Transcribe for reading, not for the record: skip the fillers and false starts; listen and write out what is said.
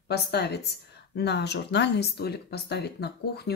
Поставить на журнальный столик, поставить на кухню.